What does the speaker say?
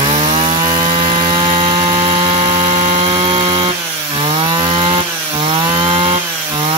(no speech)